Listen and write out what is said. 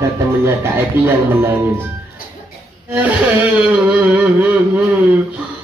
Temennya Kak Eki yang menangis.